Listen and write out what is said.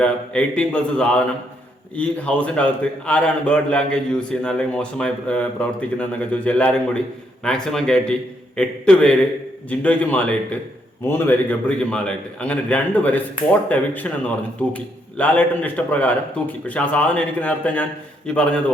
18+ സാധനം ഈ ഹൗസിന്റെ അകത്ത് ആരാണ് bird language use ചെയ്യുന്നത് അല്ലെങ്കിൽ മോശമായി പ്രവർത്തിക്കുന്നതെന്നൊക്കെ ചോദിച്ച് എല്ലാവരും കൂടി മാക്സിമം കയറ്റി 8 പേര് ജിന്റോയ്ക്കും മാലയിട്ട്, 3 പേര് ഗബ്രിക്കും മാലയിട്ട്, അങ്ങനെ 2 പേര് സ്പോട്ട് എവിക്ഷൻ എന്ന് പറഞ്ഞ് തൂക്കി. ലാലേട്ടന്റെ ഇഷ്ടപ്രകാരം തൂക്കി. പക്ഷെ ആ സാധനം എനിക്ക് നേരത്തെ ഞാൻ ഈ പറഞ്ഞതുപോലെ.